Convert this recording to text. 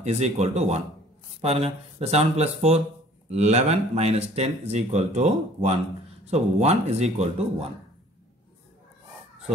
Is equal to 1. பாருங்க, இப்போ 7 plus 4 11 minus 10 is equal to 1. So 1 is equal to 1.